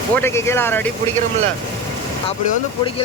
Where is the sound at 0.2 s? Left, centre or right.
Centre.